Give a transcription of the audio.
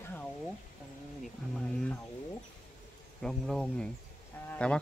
เขาเออนี่ความหมายเขา โล่งๆอย่าง ใช่ แต่ว่า